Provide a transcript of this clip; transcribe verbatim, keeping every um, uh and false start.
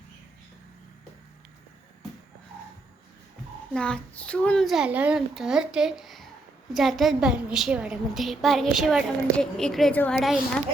नाचून झाल्यानंतर ते जातात बारंगेशी वाड्यामध्ये. बारंगेशी वाडा म्हणजे इकडे जो वाडा आहे ना.